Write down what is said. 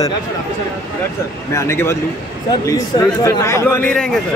मैं आने के बाद लूँ? Sir please sir, हम लोग नहीं रहेंगे सर।